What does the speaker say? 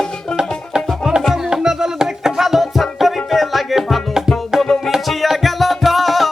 আমার যমুনা জল দেখতে ভালো, স্নান করিতে লাগে ভালো, যৌবন মিশিয়া গেল।